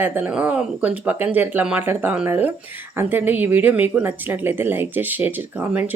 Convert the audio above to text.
అతను కొంచెం పక్కన చేరి ఇట్లా మాట్లాడుతూ ఉన్నారు. అంతే అండి. ఈ వీడియో మీకు నచ్చినట్లయితే లైక్ చేసి, షేర్ చేసి, కామెంట్.